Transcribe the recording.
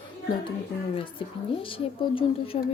নতুন কোনো রেসিপি নিয়ে। সে পর্যন্ত সবাই।